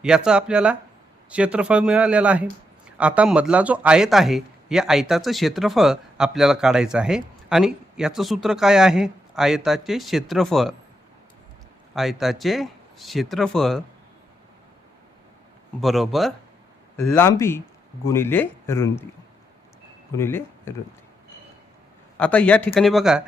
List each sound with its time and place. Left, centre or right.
0.0 s speech: centre
11.9 s speech: centre
15.8 s speech: centre
20.1 s speech: centre
22.2 s speech: centre